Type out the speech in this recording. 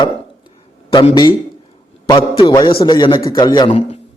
தம்பி, 10 வயசுல எனக்கு கல்யாணம்.